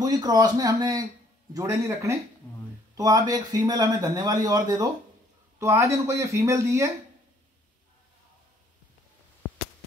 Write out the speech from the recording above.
जी cross में हमने जोड़े नहीं रखने, तो आप एक फीमेल हमें धन्य वाली और दे दो। तो आज इनको ये फीमेल दी है।